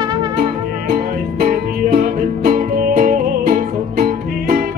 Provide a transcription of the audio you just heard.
Llega este día venturoso.